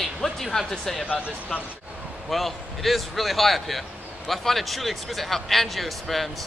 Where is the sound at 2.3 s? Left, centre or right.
Centre.